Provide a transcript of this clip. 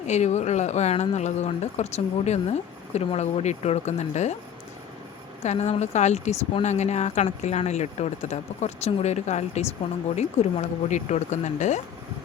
എരിവ് വേണമെന്നുള്ളത് കൊണ്ട് കുറച്ചും കൂടി ഒന്ന് കുരുമുളക് പൊടി ഇട്ട് കൊടുക്കുന്നുണ്ട്. കാരണം നമ്മൾ 1/4 ടീസ്പൂൺ അങ്ങനെ ആ കണക്കിലാണല്ലോ ഇട്ട് കൊടുത്തത്. അപ്പോൾ കുറച്ചും കൂടി ഒരു 1/4 ടീസ്പൂണും കൂടി കുരുമുളക് പൊടി ഇട്ട് കൊടുക്കുന്നുണ്ട്.